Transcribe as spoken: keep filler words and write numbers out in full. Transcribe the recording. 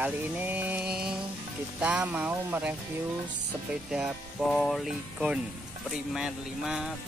Kali ini kita mau mereview sepeda Polygon Primer lima.